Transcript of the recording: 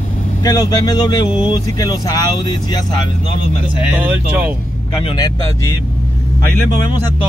Que los BMWs y que los Audis, ya sabes, ¿no? Los Mercedes. Todo el show. Camionetas, Jeep. Ahí le movemos a todo.